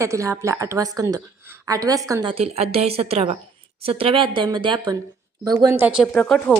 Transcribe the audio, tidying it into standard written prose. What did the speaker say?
त्यातील हा आपला आठवा स्कंद. आठव्या स्कंदातील अध्याय 17वा. 17व्या अध्यायामध्ये आपण भगवंताचे प्रकट होऊन.